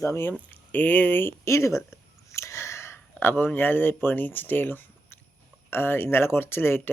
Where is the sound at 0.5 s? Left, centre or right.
Left.